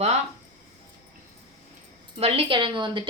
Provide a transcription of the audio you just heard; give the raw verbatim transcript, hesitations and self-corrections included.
வள்ளிக்கிழங்கு வந்துட்டு.